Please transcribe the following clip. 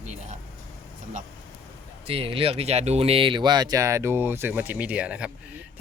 นี่นะครับ สำหรับ ที่เลือกที่จะดูเนหรือว่าจะดูสื่อมัลติมีเดียนะครับ